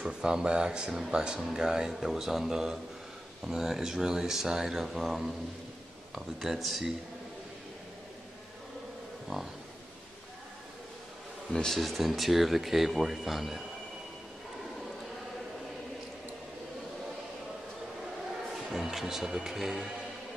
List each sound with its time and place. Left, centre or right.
0.1 s speech: centre
9.3 s speech: centre
11.5 s speech: centre
18.7 s speech: centre